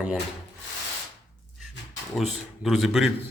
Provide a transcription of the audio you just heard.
Ремонт. Ось, друзі, беріть.